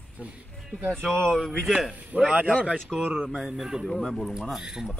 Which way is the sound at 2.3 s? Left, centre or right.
Right.